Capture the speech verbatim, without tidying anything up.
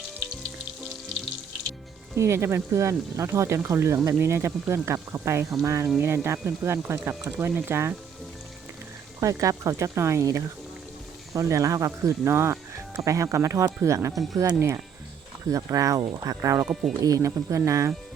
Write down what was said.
นี่เนี่ยจะเป็นเพื่อนเราทอดจนเขาเหลืองแบบนี้นะจ๊ะเพื่อนๆกลับเขาไปเขามาอย่างนี้นะจ๊ะเพื่อนๆคอยกลับเขาด้วยนะจ๊ะ ค่อยกลับเขาจักหน่อยเดี๋ยว พอเหลืองแล้วเขาก็ขึ้นเนาะต่อไปเราก็มาทอดเผือกนะเพื่อนๆเนี่ย เผือกเราผักเราเราก็ปลูกเองนะเพื่อนๆนะ